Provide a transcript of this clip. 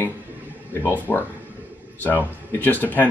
They both work. So it just depends.